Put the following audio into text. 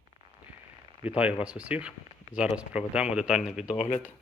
Вітаю вас усіх! Зараз проведемо детальний відеогляд.